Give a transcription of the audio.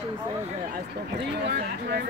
She said that I spoke. Do you want mine?